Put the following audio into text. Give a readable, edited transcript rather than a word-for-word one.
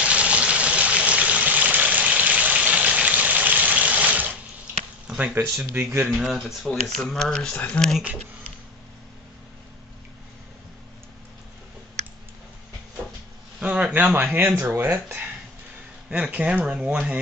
I think that should be good enough. It's fully submerged, I think. All right, now my hands are wet and a camera in one hand.